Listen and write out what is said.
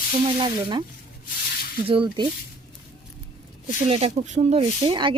সময় লাগলো না জ্বলতে। তো চুলাটা খুব সুন্দর হয়েছে। আগে।